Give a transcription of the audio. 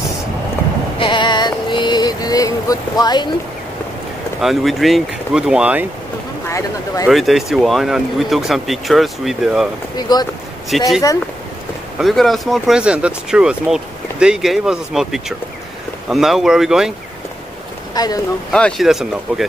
And we drink good wine. And we drink good wine. I don't know the wine. Very tasty wine. And we took some pictures with the We got city. Present. And we got a small present. That's true. A small. They gave us a small picture. And now where are we going? I don't know. Ah, she doesn't know. Okay.